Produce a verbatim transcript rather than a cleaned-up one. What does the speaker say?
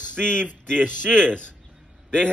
Received their shares. They